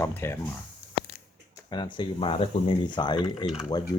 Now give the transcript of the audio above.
ความแถมมา เพราะนั้นซื้อมาถ้าคุณไม่มีสายไอ้หัว